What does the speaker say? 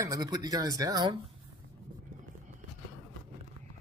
Let me put you guys down.